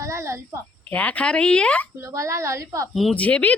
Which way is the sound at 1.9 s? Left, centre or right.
Right.